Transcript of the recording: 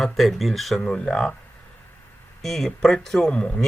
T більше нуля. І при цьому.